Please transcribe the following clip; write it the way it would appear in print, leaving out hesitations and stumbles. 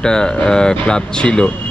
একটা ক্লাব ছিল।